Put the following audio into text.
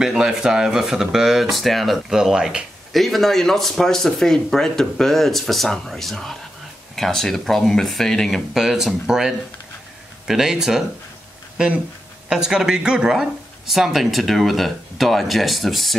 Bit left over for the birds down at the lake. Even though you're not supposed to feed bread to birds for some reason, I don't know. I can't see the problem with feeding a bird some bread. If it eats it, then that's got to be good, right? Something to do with the digestive system.